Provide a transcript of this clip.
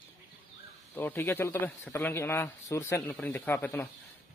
ᱛᱚ ᱴᱷᱤᱠ ᱜᱮᱭᱟ, ᱪᱚᱞᱚ ᱛᱚᱵᱮ ᱥᱮᱴᱮᱨ ᱞᱮᱱ ᱜᱮ ᱚᱱᱟ ᱥᱩᱨ ᱥᱮᱫ, ᱤᱱᱟᱹ ᱯᱚᱨᱮᱧ ᱫᱮᱠᱷᱟᱣ ᱟᱯᱮ ᱛᱟᱵᱚᱱᱟ᱾